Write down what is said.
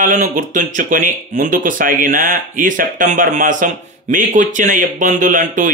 గుర్తుంచుకొని ముందుకు సాగిన ఈ సెప్టెంబర్ మాసం మీకు వచ్చిన ఇబ్బందులంటూ.